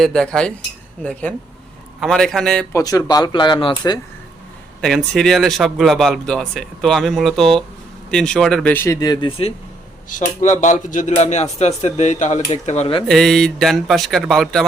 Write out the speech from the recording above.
দেখাই, দেখেন আমার এখানে প্রচুর বাল্ব লাগানো আছে। দেখেন সিরিয়ালে সবগুলা বাল্ব দেওয়া আছে। তো আমি মূলত 300 ওয়াটের বেশি দিয়ে দিছি। সবগুলা বাল্ব যদি আমি আস্তে আস্তে দেই তাহলে দেখতে পারবেন। এই ডান পাশকার বাল্বটা।